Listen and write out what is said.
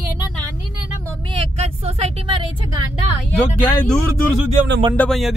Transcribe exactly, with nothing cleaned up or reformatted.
એના નાની ને એના મમ્મી એક જ સોસાયટીમાં રહે છે ગાંડા. જો ક્યાંય દૂર દૂર સુધી અમને મંડપ અહીંયા.